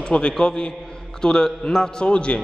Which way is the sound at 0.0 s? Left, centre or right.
Centre.